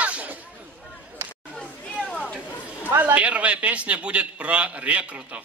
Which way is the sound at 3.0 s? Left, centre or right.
Right.